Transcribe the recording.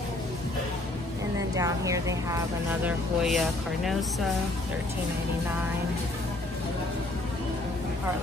And then down here they have another Hoya Carnosa, $13.99.